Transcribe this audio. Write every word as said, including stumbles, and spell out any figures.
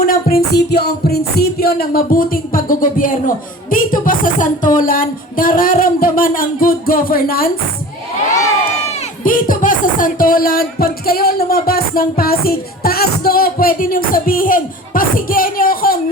Unang prinsipyo, ang prinsipyo ng mabuting paggogobyerno. Dito ba sa Santolan, nararamdaman ang good governance? Dito ba sa Santolan, pag kayo lumabas ng Pasig, taas noo, pwede niyong sabihin, Pasigueño ako.